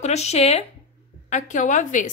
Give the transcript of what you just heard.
Crochê, aqui é o avesso.